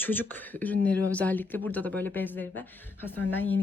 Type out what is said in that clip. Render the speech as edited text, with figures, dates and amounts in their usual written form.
Çocuk ürünleri özellikle burada da böyle bezleri ve hastaneden yeni